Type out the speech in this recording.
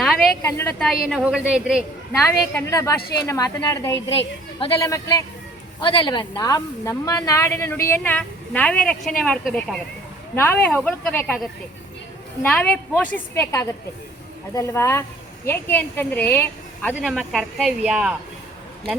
ನಾವೇ ಕನ್ನಡ ತಾಯಿಯನ್ನು ಹೊಗಳದೇ ಇದ್ರೆ, ನಾವೇ ಕನ್ನಡ ಭಾಷೆಯನ್ನು ಮಾತನಾಡದೇ ಇದ್ರೆ, ಹೌದಲ್ಲ ಮಕ್ಕಳೇ? ಹೌದಲ್ವ? ನಮ್ಮ ನಾಡಿನ ನುಡಿಯನ್ನು ನಾವೇ ರಕ್ಷಣೆ ಮಾಡ್ಕೋಬೇಕಾಗತ್ತೆ, ನಾವೇ ಹೊಗಳ್ಕೋಬೇಕಾಗತ್ತೆ, ನಾವೇ ಪೋಷಿಸ್ಬೇಕಾಗತ್ತೆ, ಅದಲ್ವಾ? ಏಕೆ ಅಂತಂದರೆ ಅದು ನಮ್ಮ ಕರ್ತವ್ಯ.